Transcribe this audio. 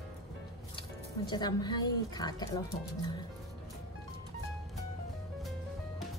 มันจะทำให้ขาแกะเราหอมนะคะ